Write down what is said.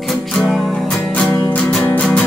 Can try.